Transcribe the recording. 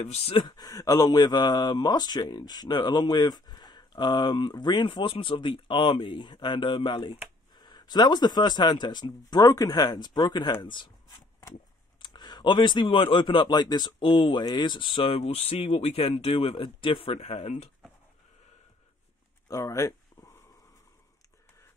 Along with Mask Change. No, along with Reinforcements of the Army and Mali. So that was the first hand test. Broken hands, broken hands. Obviously, we won't open up like this always, so we'll see what we can do with a different hand. Alright.